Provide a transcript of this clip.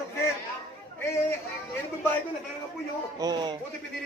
Sir, eh, ano bang bahay ko? Nasa nga po yun. Oo. Buti pinili.